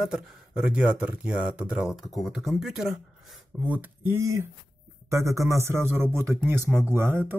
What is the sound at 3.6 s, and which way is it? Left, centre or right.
Speech, right.